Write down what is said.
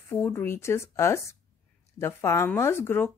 Food reaches us. The farmers grow